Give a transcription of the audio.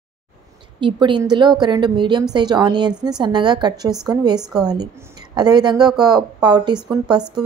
ఇప్పుడు ఇందులో ఒక 2 మీడియం సైజ్ ఆనియన్స్ని సన్నగా కట్ చేసుకొని వేసుకోవాలి. అదేవిధంగా ఒక పావు టీ స్పూన్ పసుపు.